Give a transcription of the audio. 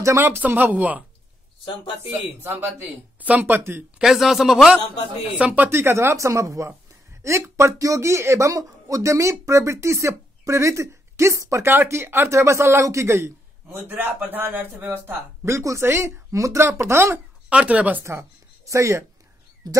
जमाव संभव हुआ? संपत्ति। संपत्ति। संपत्ति। कैसे जमाव संभव हुआ? संपत्ति। संपत्ति का जमाव संभव हुआ। एक प्रतियोगी एवं उद्यमी प्रवृत्ति से प्रेरित किस प्रकार की अर्थव्यवस्था लागू की गई? मुद्रा प्रधान अर्थव्यवस्था। बिल्कुल सही, मुद्रा प्रधान अर्थव्यवस्था सही है।